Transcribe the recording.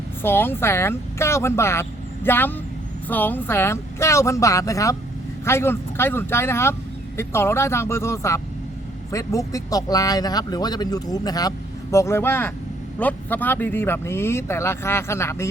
209,000 บาท ย้ำ 209,000 บาทนะครับ ใครสนใจนะครับ ติดต่อเราได้ทางเบอร์โทรศัพท์ Facebook TikTok Line นะครับ หรือว่าจะเป็น YouTube นะครับ บอกเลยว่ารถสภาพดีๆ แบบนี้ แต่ราคาขนาดนี้